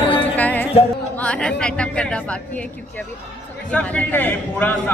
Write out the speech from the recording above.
हो चुका है, हमारा सेटअप करना बाकी है क्योंकि अभी हम सबकी हालत।